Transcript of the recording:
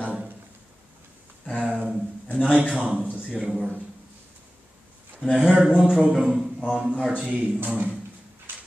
An icon of the theatre world. And I heard one programme on RTE on him.